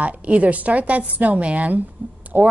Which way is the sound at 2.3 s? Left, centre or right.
Right.